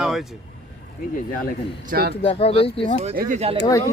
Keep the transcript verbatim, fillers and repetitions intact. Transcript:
হয়েছে। এই যে জাল এখানে। একটু দেখাও দেখি কি মাছ। এই যে জাল। এ ভাই।